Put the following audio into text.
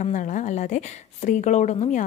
എന്നുള്ള, അല്ലാതെ സ്ത്രീകളോടൊന്നും.